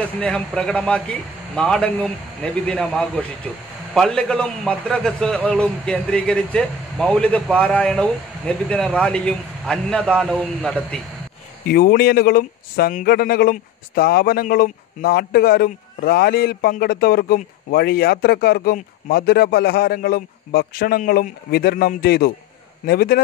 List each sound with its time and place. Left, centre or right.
0.2 s a man's voice: centre
11.6 s speech: left